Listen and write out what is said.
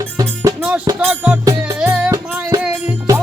নষ্ট করতে মায়ের।